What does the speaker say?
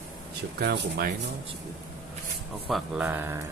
Chiều cao của máy nó khoảng là.